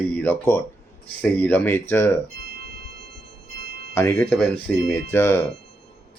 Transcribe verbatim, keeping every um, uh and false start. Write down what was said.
แล้วกด C แล้ว major อันนี้ก็จะเป็น C major.